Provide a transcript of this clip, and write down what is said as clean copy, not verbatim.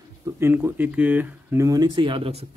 तो इनको एक निमोनिक से याद रख सकते।